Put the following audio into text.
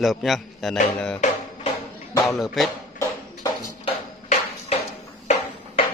Lợp nhá, nhà này là bao lợp hết.